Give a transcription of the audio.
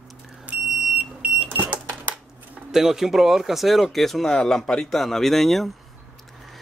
Tengo aquí un probador casero que es una lamparita navideña.